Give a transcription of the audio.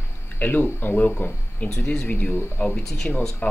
Hello and welcome. In today's video, I'll be teaching us how